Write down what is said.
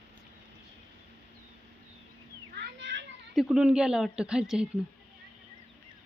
तिकडून गेला वाटतं खालच्या इथनं.